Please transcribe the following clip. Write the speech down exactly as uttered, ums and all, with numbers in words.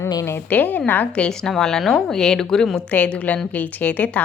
నేనైతే నాకు తెలిసిన వాళ్ళను ఏడుగురు ముత్తైదువులను పిలిచి అయితే.